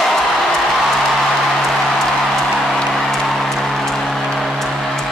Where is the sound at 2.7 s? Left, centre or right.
Centre.